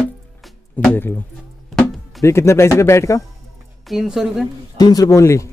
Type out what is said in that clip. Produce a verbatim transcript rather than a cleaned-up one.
देख लो। ये कितने प्राइस है बैट का? तीन सौ रुपये। तीन सौ रुपये ओनली।